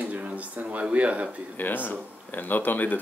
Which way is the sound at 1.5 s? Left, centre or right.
Left.